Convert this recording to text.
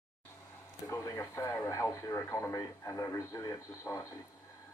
They're building a fairer, healthier economy and a resilient society.